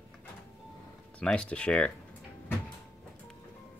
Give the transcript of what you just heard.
It's nice to share.